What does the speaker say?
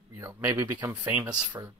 maybe become famous for